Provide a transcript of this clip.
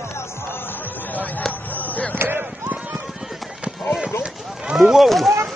Whoa!